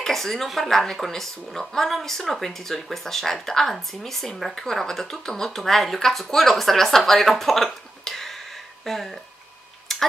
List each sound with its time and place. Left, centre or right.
0.0 s speech: centre
9.9 s tick-tock: centre